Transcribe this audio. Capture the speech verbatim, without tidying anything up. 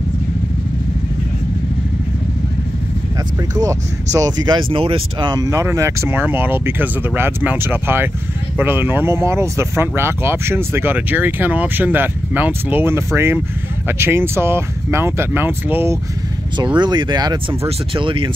That's pretty cool. So if you guys noticed, um, not an X M R model because of the rads mounted up high, but on the normal models, the front rack options, they got a jerry can option that mounts low in the frame, a chainsaw mount that mounts low. So really they added some versatility and